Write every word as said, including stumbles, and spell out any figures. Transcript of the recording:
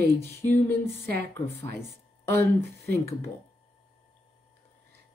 Made human sacrifice unthinkable.